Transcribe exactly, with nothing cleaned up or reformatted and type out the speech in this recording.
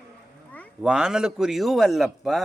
వానలు కురియు వల్లప్ప.